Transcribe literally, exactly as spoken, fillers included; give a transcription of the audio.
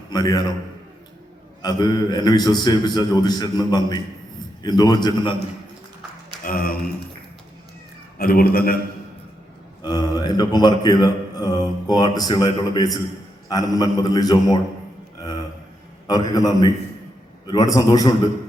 Mariano. അത് എന്നെ വിശ്വസിച്ച് ഏൽപ്പിച്ച ജ്യോതിഷേട്ടന് നന്ദി, എന്തോ ചേട്ടന് നന്ദി. ആം, അതുപോലെ തന്നെ ആ, എന്റെ ഒപ്പം വർക്ക് ചെയ്ത കോ ആർട്ടിസ്റ്റുകളായിട്ടുള്ള ബേസിൽ, ആനന്ദ് മന്മഥൻ, ലിജോ മോൾ, ആ, അവർക്കൊക്കെ നന്ദി. ഒരുപാട് സന്തോഷമുണ്ട്.